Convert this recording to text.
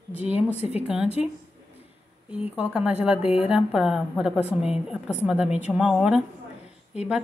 De emulsificante e colocar na geladeira por aproximadamente uma hora e bater.